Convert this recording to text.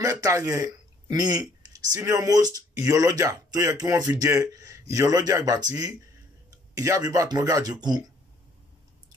Mẹ́ta yẹn ní senior most ìyọlọ́jà tó yẹ kí wọ́n fi jẹ ìyọlọ́jà ìgbà tí ìyá Abibat Mọ́gàjì kú.